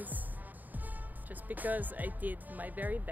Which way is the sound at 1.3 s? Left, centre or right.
Right.